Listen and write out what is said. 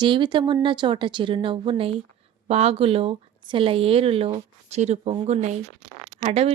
జీవితమున్న చోట చిరునవ్వునై, వాగులో సెలయేరులో చిరుపొంగునై, అడవి.